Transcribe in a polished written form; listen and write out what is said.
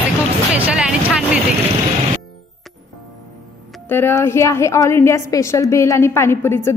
ते खूप स्पेशल आहे आणि छान मिळते इकडे. तर हे आहे all India special भेल आणि पाणीपुरीचं.